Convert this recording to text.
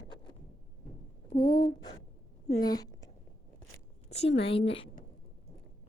Клубне. Сімейне.